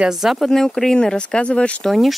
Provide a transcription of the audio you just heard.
С Западной Украины рассказывают, что они